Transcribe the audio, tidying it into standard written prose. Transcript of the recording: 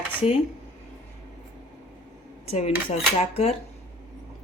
द्राक्षे, चवीनुसार साखर.